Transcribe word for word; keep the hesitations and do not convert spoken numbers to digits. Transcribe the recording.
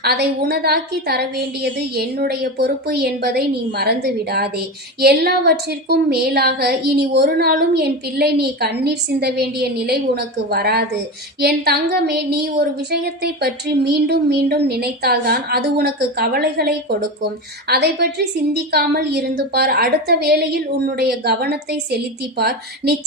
அதை உனதாக்கி தர வேண்டியது என்னுடைய பொறுப்பு என்பதை நீ மறந்து விடாதே. எல்லாவற்றிற்கும் மேலாக இனி ஒரு நாளும் என் பிள்ளை நீ கண்ணீர் சிந்த வேண்டிய நிலை உனக்கு வராது. என் தங்கமே, நீ ஒரு விஷயத்தை பற்றி மீண்டும் மீண்டும் நினைத்தால்தான் அது உனக்கு கவலைகளை கொடுக்கும். அதை பற்றி சிந்திக்காமல் இருந்து பார். அடுத்த வேளையில் உன்னுடைய கவனத்தை செலுத்தி பார்.